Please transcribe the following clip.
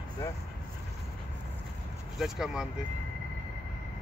Да? Ждать команды.